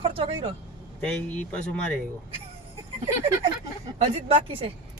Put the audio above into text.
ખર્ચો કર્યો. તે ઈ પાછું મારે આવ્યો. હજી જ બાકી છે.